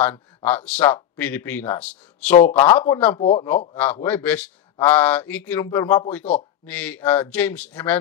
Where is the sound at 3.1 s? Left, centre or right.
Left.